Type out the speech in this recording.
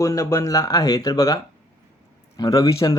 कोण बनला आहे? तर बघा, रविचंद्रन.